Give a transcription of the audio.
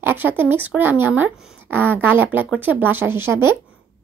একসাথে মিক্স করে আমি আমার গালে অ্যাপ্লাই করছি ব্লাশার হিসাবে।